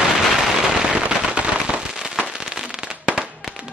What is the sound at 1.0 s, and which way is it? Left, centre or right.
Firecracker, right.